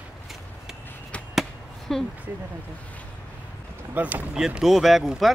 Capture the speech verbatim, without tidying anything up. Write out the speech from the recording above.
बस ये दो बैग ऊपर।